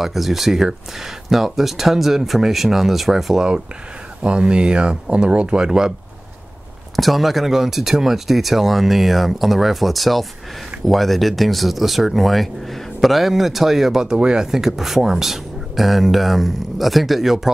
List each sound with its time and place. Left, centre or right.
0.0 s speech: centre
4.2 s speech: centre
7.0 s speech: centre